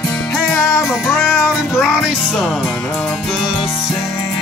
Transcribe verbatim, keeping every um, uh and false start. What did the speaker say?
Hey, I'm a brown and brawny son of the sand.